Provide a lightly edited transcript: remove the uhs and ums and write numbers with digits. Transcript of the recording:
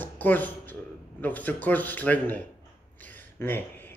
Kost, dok se kost slegne. Ne.